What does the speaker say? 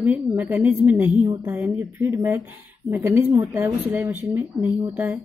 Mechanism नहीं होता है, यानी जो फीडबैक मैकेनिज्म होता है वो सिलाई मशीन में नहीं होता है।